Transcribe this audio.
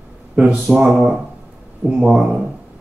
Persoana umană.